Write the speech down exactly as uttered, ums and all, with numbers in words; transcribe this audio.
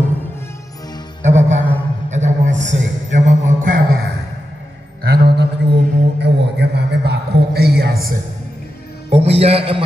Ɛpapa no ɛda mo ase, yɛma mo akɔ aba. Ano na mene wɔ mu ɛwɔ yɛ maame baako ayi ase. Wɔn yɛ.